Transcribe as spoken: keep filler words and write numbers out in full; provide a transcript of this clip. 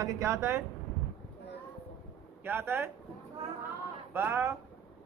आगे क्या आता है? क्या आता है? बा।